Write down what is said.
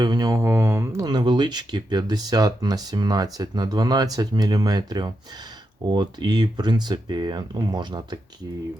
В нього, ну, невеличкі, 50 на 17 на 12 мм. От, і, в принципі, ну, можна такі.